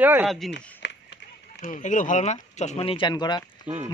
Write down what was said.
খারাপ জিনিস, এগুলো ভালো না, চশমা নিয়ে চান করা।